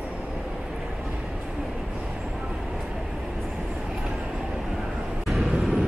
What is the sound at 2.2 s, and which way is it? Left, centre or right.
Vehicle, centre.